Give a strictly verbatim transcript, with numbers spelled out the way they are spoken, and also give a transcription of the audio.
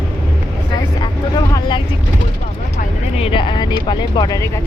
Guys, এতটা ভালো লাগছে কি বলবো। আমরা ফাইনালি নেপালের বর্ডারের কাছে।